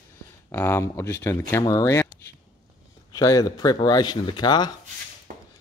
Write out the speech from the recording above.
I'll just turn the camera around, show you the preparation of the car.